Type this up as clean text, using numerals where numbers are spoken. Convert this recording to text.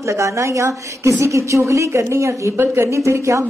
लगाना या किसी की चुगली करनी या गीबत करनी, फिर क्या।